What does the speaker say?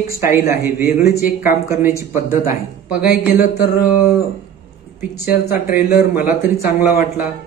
एक स्टाईल आहे, वेगळीच एक काम करण्याची पद्धत आहे. बघायला गेलं तर पिक्चरचा ट्रेलर मला तरी चांगला वाटला.